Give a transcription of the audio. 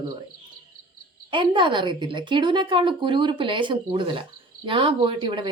പറയും. എന്താണെന്നറിയത്തില്ല, കിടുവിനേക്കാളും കുരുകുരുപ്പ് ലേശം കൂടുതലാണ്. ഞാൻ പോയിട്ട് ഇവിടെ.